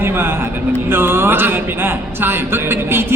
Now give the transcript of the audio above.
ที่มาหากันวันนี้ เนอะ ไว้เจอกันปีหน้า ใช่ก็เป็นปีที่